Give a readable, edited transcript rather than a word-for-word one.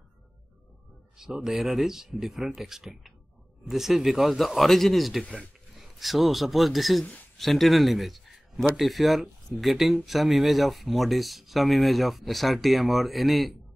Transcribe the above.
So the error is different extent. This is because the origin is different. So suppose this is Sentinel image, but if you are getting some image of MODIS, some image of SRTM or any